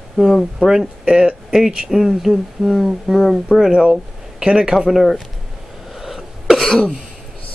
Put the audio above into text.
Brent H. Brunhild, Kenneth Governor.